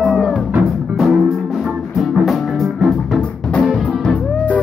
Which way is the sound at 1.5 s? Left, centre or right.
Centre.